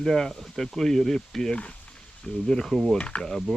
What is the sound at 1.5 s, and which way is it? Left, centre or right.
Speech, left.